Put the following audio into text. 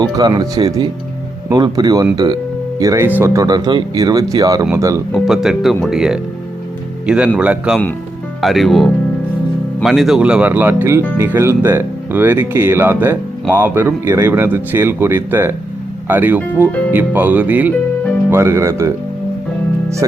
லூக்கா நற்செய்தி நூல் பிரிவு 1, இறை சொற்றொடர்கள் 26 முதல் 38 முடிய. இதன் விளக்கம் அறிவோம். மனிதகுல வரலாற்றில் நிகழ்ந்த விவரிக்க இயலாத மாபெரும் இறைவனது செயல் குறித்த அறிவிப்பு இப்பகுதியில் வருகிறது.